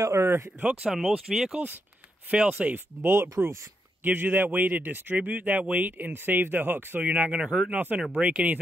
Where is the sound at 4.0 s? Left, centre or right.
Right.